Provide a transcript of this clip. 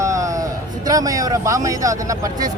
ಸಿದ್ದರಾಮಯ್ಯ ಅವರ ಬಾಮೈದ ಅದನ್ನು ಪರ್ಚೇಸ್.